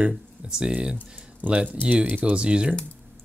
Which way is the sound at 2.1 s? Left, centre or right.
Right.